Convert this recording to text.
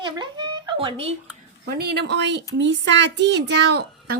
แล้ว วันนี้น้ำอ้อยมีซาจิ๊นเจ้า ตัง